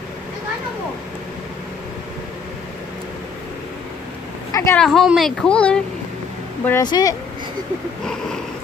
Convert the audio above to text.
I got no more. I got a homemade cooler, but that's it.